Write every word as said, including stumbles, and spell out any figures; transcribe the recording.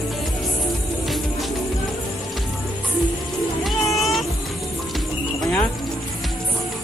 Apanya?